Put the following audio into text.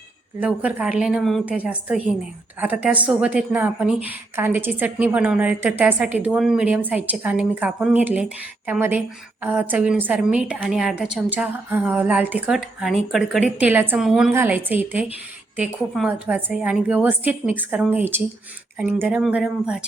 लवकर काढले ना मग ते जास्त हे नाही होत. आता त्याचसोबत आहेत ना आपण ही कांद्याची चटणी बनवणार आहे, तर त्यासाठी 2 मीडियम साईजचे कांदे मी कापून घेतले. त्यामध्ये चवीनुसार मीठ आणि अर्धा चमचा लाल तिखट आणि कडकडीत तेलाचं मोहन घालायचं इथे, ते खूप महत्त्वाचं आहे. आणि व्यवस्थित मिक्स करून घ्यायची आणि गरम गरम भाजी.